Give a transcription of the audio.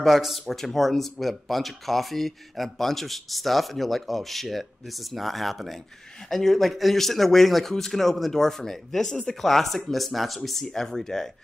Starbucks or Tim Hortons with a bunch of coffee and a bunch of stuff, and you're like, oh shit, this is not happening. And you're like, and you're sitting there waiting, like, who's going to open the door for me? This is the classic mismatch that we see every day.